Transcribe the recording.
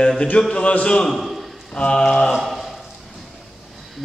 The Duc de Lauzun.